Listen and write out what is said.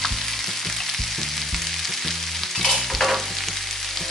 (no speech)